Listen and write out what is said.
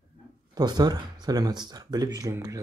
Достар, сәлеметсіздер! Біліп жүремін.